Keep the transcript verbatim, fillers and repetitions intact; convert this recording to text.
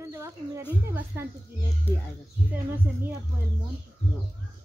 Debajo, mira, hay bastante filete. Sí, hay bastante. Pero no se mira por el monte. No.